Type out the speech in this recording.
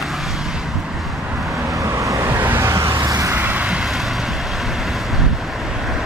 (no speech)